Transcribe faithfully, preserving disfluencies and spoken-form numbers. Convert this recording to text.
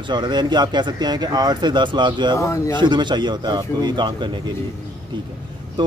हो रहा था, यानी कि आप कह सकते हैं कि आठ से दस लाख जो है वो हाँ जी, हाँ। शुरू में चाहिए होता है आपको ये काम करने के लिए। ठीक है। तो।